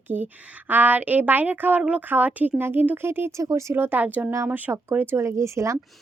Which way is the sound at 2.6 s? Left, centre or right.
Right.